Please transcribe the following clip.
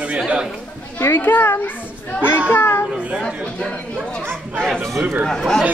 Here he comes. Here he comes. The mover.